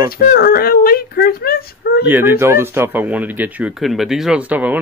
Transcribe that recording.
It's for a late Christmas? Early Yeah, these are all the stuff I wanted to get you. I couldn't, but these are all the stuff I wanted.